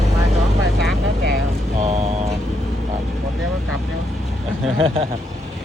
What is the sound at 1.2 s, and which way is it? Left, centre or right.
Vehicle, right.